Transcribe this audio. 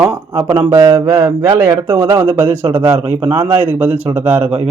அப்போ நம்ம வேலை எடுத்தவங்க தான் வந்து பதில் சொல்கிறதா இருக்கும். இப்போ நான் தான் இதுக்கு பதில் சொல்கிறதா இருக்கும்.